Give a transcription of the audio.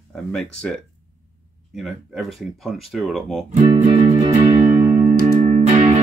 and makes it, you know, everything punch through a lot more.